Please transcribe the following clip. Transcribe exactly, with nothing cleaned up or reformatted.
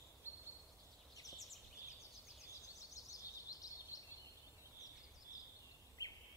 (no speech)